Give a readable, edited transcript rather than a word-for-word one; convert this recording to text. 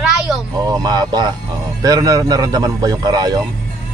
Karayom. Oo, mahaba. Oo. Pero naramdaman mo ba yung karayom?